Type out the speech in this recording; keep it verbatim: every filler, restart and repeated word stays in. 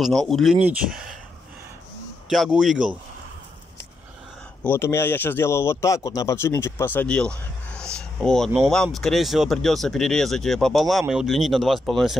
Нужно удлинить тягу игл. Вот у меня, я сейчас сделал вот так вот, на подшипничек посадил. Вот, но вам, скорее всего, придется перерезать ее пополам и удлинить на два с половиной.